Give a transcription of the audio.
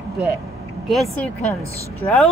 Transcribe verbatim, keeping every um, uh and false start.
But guess who comes strolling?